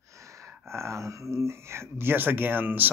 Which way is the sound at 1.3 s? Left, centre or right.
Right.